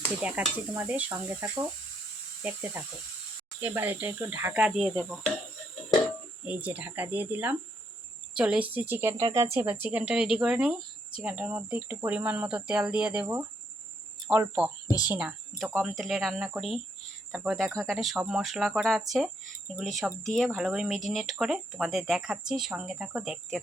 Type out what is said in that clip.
দেখাচ্ছি তোমাদের, সঙ্গে থাকো, দেখতে থাকো। এবার এটা একটু ঢাকা দিয়ে দেব। এই যে ঢাকা দিয়ে দিলাম। চলে এসেছি চিকেনটার কাছে। এবার চিকেনটা রেডি করে নিই। চিকেনটার মধ্যে একটু পরিমাণ মতো তেল দিয়ে দেব, অল্প, বেশি না, তো কম তেলে রান্না করি। তারপর দেখো এখানে সব মশলা করা আছে, এগুলি সব দিয়ে ভালো করে মেরিনেট করে তোমাদের দেখাচ্ছি, সঙ্গে থাকো, দেখতে।